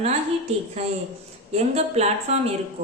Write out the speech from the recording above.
ही ठीक है. எங்கே பிளாட்ஃபார்ம் இருக்கோ.